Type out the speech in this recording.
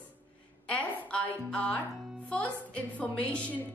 FIR, First Information